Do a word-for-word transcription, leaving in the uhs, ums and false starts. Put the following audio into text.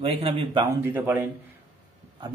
এবার এখানে আপনি ব্রাউন দিতে পারেন।